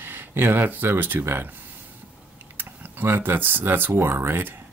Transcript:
Yeah, that was too bad. Well, that's war, right?